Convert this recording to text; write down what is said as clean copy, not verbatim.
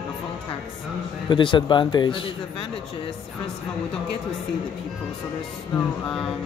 Phontex. The disadvantage. The disadvantage is, first of all, we don't get to see the people, so there's no.